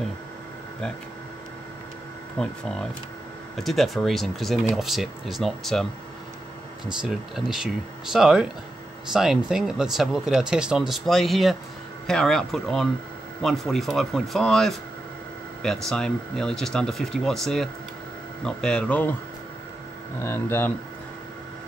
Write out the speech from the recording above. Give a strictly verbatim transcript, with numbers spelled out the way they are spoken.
Back zero point five. I did that for a reason, because then the offset is not um, considered an issue. So, same thing. Let's have a look at our test on display here. Power output on one forty-five point five, about the same, nearly just under fifty watts there. Not bad at all. And um,